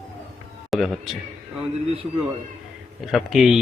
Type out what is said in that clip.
কবে হচ্ছে? আমাদের বিয়ে শুক্রবার। এসব কি?